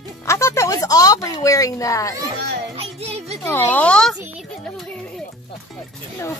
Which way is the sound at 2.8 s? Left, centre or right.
Right.